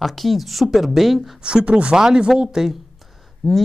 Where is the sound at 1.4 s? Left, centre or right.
Centre.